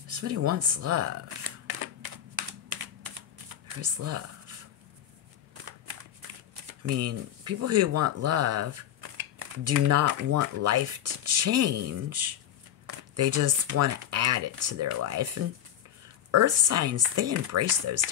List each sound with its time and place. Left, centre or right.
0.1 s speech: right
3.8 s speech: right
6.8 s speech: right